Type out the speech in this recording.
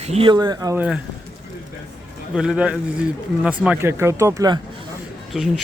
Їли, але виглядає на смак як картопля. Тож нічого.